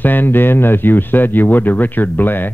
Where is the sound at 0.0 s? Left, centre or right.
Left.